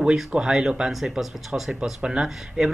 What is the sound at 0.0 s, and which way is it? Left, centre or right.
Speech, centre.